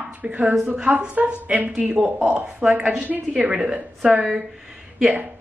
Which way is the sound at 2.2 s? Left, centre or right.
Right.